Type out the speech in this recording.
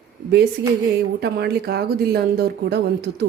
ಬೇಸಿಗೆಗೆ ಊಟ ಮಾಡಲಿಕ್ಕೆ ಆಗೋದಿಲ್ಲ ಅಂದವ್ರು ಕೂಡ ಒಂದು ತುತ್ತು.